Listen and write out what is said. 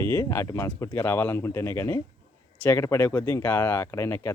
అటు మనస్ఫూర్తిగా రావాలనుకుంటేనే కానీ చీకటి పడే కొద్దీ ఇంకా అక్కడైనా.